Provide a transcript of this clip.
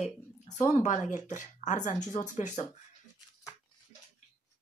Сонун баада келиптир, арзан, 135 сом.